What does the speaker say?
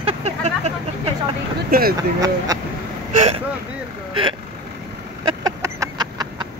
Abercrombie, il y a genre des gouttes. Este, güey.